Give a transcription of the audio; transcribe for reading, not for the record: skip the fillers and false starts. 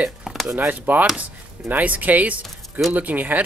So nice box, nice case, good looking head.